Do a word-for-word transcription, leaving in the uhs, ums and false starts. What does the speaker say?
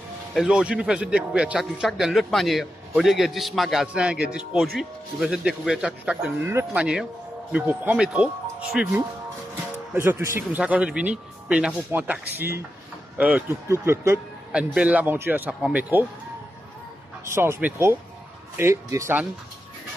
Et aujourd'hui, nous faisons découvrir Chatuchak d'une autre manière. Au lieu de dix magasins, il y a dix produits, nous faisons découvrir Chatuchak d'une autre manière. Nous pouvons prendre métro, suivre nous. Mais surtout aussi, comme ça, quand je viens, il faut prendre taxi, euh, tuk-tuk, le tout. Une belle aventure, ça prend métro, change métro et descend.